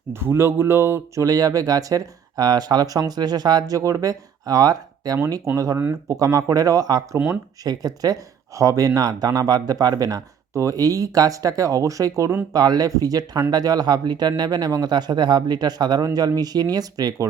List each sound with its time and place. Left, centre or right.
0.1 s speech: right
5.1 s speech: right
9.0 s speech: right
12.5 s speech: right